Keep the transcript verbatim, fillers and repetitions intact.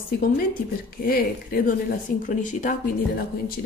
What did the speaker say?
Commenti perché credo nella sincronicità, quindi nella coincidenza.